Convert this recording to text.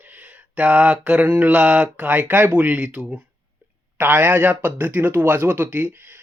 त्या करणला काय काय बोलली तू, टाळ्या ज्या पद्धतीनं तू वाजवत होती.